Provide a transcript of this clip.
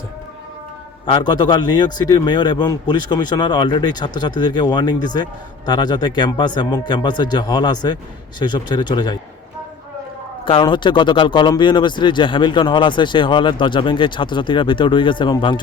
আর গতকাল new York সিটির mayor এবং police commissioner already ছাত্রছাত্রীদেরকে ওয়ার্নিং দিছে, তারা যাতে ক্যাম্পাস এবং ক্যাম্পাসের যে হল আছে সেই সব ছেড়ে চলে যায়। কারণ হচ্ছে গতকাল কলম্বিয়া ইউনিভার্সিটির যে হ্যামিল্টন হল আছে সেই হলের দরজা ভেঙে ছাত্রছাত্রীরা ভেতরে ঢুকে গেছে এবং ভাঙচুর।